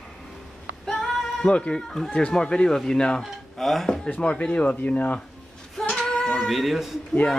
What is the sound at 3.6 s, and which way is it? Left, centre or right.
Speech, centre.